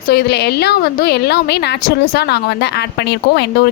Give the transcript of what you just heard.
So இதில் எல்லாம் வந்து எல்லாமே நேச்சுரல்ஸாக நாங்கள் வந்து ஆட் பண்ணியிருக்கோம். எந்த ஒரு